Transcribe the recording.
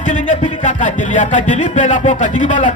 Kelen ɲɛ bili kan ka jeliya ka jeli bɛɛ labɔ ka jigiba la.